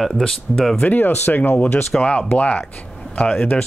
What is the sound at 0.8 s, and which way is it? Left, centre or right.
Speech, left.